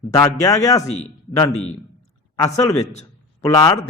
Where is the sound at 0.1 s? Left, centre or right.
Centre.